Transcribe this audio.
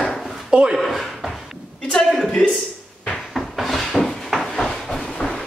Oi! You taking the piss?